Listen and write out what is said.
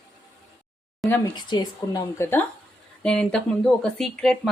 Mix చేసుకున్నాం కదా. నేను ఇంతకుముందు ఒక సీక్రెట్.